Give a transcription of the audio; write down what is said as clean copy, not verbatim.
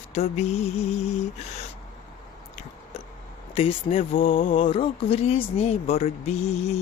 Тобі. Тисне ворог в різній боротьбі.